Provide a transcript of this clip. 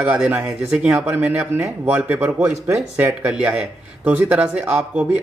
लगा देना है। जैसे कि यहाँ पर मैंने अपने वॉलपेपर को इस पर सेट कर लिया है। तो उसी तरह से आपको भी